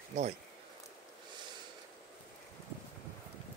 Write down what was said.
ない。